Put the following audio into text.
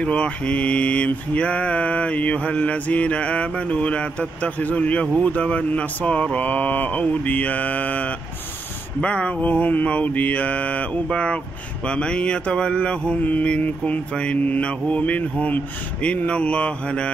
الرحيم. يا أيها الذين آمنوا لا تتخذوا اليهود والنصارى أولياء بعضهم أولياء بعض ومن يتولهم منكم فإنه منهم إن الله لا.